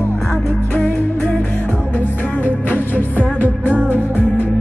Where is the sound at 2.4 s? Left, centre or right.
Left.